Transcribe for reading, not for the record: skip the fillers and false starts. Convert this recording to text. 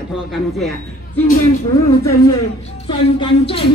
土甘蔗，今天不务正业，专工在。